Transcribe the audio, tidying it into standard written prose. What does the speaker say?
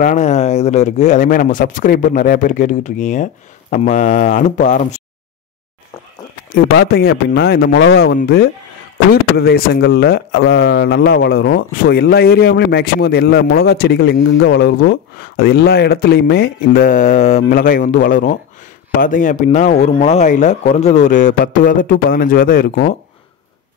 இதில் இருக்குது. அதேமாதிரி நம்ம சப்ஸ்கிரைபர் நிறையா பேர் கேட்டுக்கிட்டு இருக்கீங்க, நம்ம அனுப்ப ஆரம்பிச்சு. இது பார்த்தீங்க அப்படின்னா இந்த மிளகா வந்து குளிர் பிரதேசங்களில் நல்லா வளரும். ஸோ எல்லா ஏரியாவிலையும் மேக்ஸிமம் அது எல்லா மிளகா செடிகள் எங்கெங்கே வளருதோ அது எல்லா இடத்துலையுமே இந்த மிளகாய் வந்து வளரும். பார்த்தீங்க அப்படின்னா ஒரு மிளகாயில் குறைஞ்சது ஒரு 10 விதை டு 15 விதை இருக்கும்.